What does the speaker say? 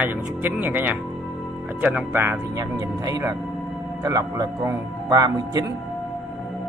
Dòng số 9 nha cả nhà. Ở trên ông Tà thì Nhân nhìn thấy là cái lọc là con 39.